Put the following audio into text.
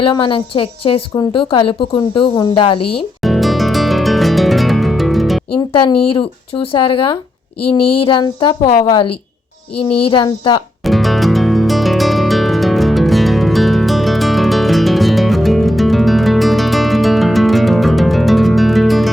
మనం చెక్ చేసుకుంటూ కలుపుకుంటూ ఉండాలి. ఇంత నీరు చూసారుగా, ఈ నీరంతా పోవాలి. ఈ నీరంతా.